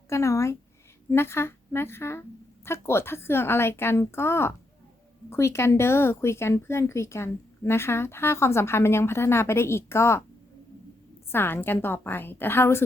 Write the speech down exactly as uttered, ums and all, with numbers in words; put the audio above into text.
ก็น้อย นะคะนะคะ ถ้าโกรธถ้าเคืองอะไรกันก็ คุยกันเด้อคุยกันเพื่อนคุยกันนะคะ ถ้าความสัมพันธ์มันยังพัฒนาไปได้อีกก็ สานกันต่อไป แต่ถ้ารู้สึก